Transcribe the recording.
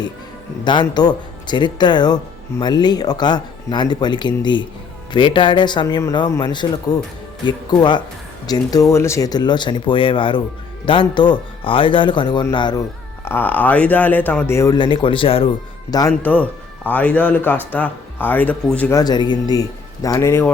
దాంతో చరిత్రలో మళ్ళీ ఒక నాంది పలికింది. వేటాడే సమయంలో మనుషులకు ఎక్కువ జంతువుల చేతుల్లో చనిపోయేవారు. దాంతో ఆయుధాలు కనుగొన్నారు. ఆ ఆయుధాలే తమ దేవుళ్ళని కొలిచారు. దాంతో ఆయుధాలు కాస్త ఆయుధ పూజగా జరిగింది. దానిని.